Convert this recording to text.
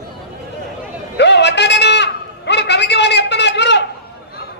వడ్డానేనా చూడు, కమిటీ వాళ్ళు చెప్తున్నా చూడు.